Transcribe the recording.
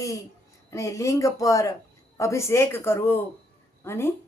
અને લિંગ પર અભિષેક કરવો અને.